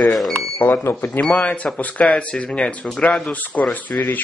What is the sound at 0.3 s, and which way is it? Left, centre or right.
Cash register, left.